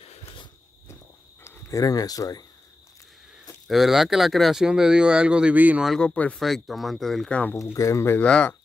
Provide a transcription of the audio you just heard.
Miren eso ahí. De verdad que la creación de Dios es algo divino, algo perfecto, amante del campo, porque en verdad.